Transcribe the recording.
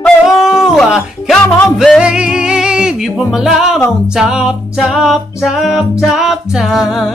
Oh, come on, babe, you put my love on top, top, top, top, top.